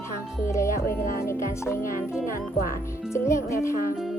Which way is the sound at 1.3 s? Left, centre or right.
Left.